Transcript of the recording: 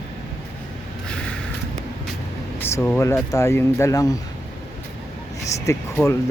So wala tayong dalang stick holder.